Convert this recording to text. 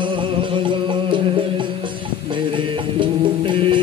भला है। मेरे टूटे।